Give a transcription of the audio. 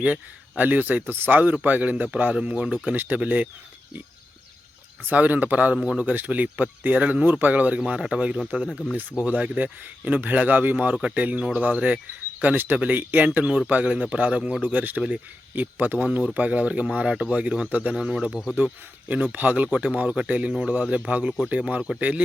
ಅಲ್ಲಿಯೂ ಸಹಿತ 1000 ರೂಪಾಯಿಗಳಿಂದ ಪ್ರಾರಂಭಗೊಂಡು ಕನಿಷ್ಠ ಬೆಲೆ 1000ದಿಂದ ಪ್ರಾರಂಭಗೊಂಡು ಗರಿಷ್ಠ ಬೆಲೆ 2200 ರೂಪಾಯಿಗಳವರೆಗೆ ಮಾರಾಟವಾಗಿರುವಂಥದ್ದನ್ನು ಗಮನಿಸಬಹುದಾಗಿದೆ. ಇನ್ನು ಬೆಳಗಾವಿ ಮಾರುಕಟ್ಟೆಯಲ್ಲಿ ನೋಡೋದಾದರೆ ಕನಿಷ್ಠ ಬೆಲೆ 800 ರೂಪಾಯಿಗಳಿಂದ ಪ್ರಾರಂಭಗೊಂಡು ಗರಿಷ್ಠ ಬೆಲೆ 2100 ರೂಪಾಯಿಗಳವರೆಗೆ ಮಾರಾಟವಾಗಿರುವಂಥದ್ದನ್ನು ನೋಡಬಹುದು. ಇನ್ನು ಬಾಗಲಕೋಟೆ ಮಾರುಕಟ್ಟೆಯಲ್ಲಿ ನೋಡೋದಾದರೆ ಬಾಗಲಕೋಟೆ ಮಾರುಕಟ್ಟೆಯಲ್ಲಿ.